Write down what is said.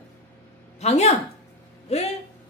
방향을.